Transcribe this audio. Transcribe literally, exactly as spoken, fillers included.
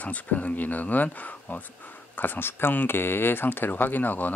가상 지평선 기능은 어, 가상 수평계의 상태를 확인하거나.